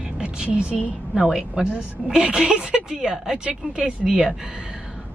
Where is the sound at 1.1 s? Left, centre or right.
Centre.